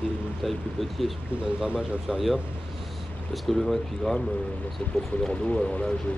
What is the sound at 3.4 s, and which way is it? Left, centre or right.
Speech, centre.